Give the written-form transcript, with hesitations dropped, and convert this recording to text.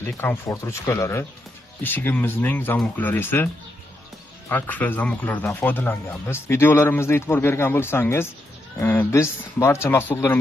Komfort ruchkalari, eshigimizning zamoklari esa Akfa zamoklardan foydalanganmiz. Videolarimizda e'tibor bergan bo'lsangiz, biz barcha mahsulotlarimizni.